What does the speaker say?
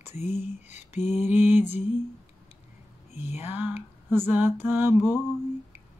Ты впереди, я за тобой.